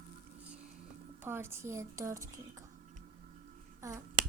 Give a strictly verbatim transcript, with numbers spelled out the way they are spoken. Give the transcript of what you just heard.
Partiye dört gün kaldı.